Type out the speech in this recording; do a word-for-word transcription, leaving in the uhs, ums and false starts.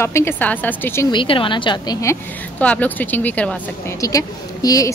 Shopping के साथ साथ स्टिचिंग भी करवाना चाहते हैं तो आप लोग स्टिचिंग भी करवा सकते हैं, ठीक है। ये।